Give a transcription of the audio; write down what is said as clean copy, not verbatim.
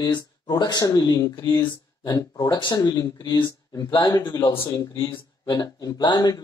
Production will increase. Then production will increase, employment will also increase. When employment